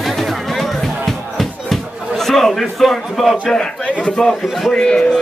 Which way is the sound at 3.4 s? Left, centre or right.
Left.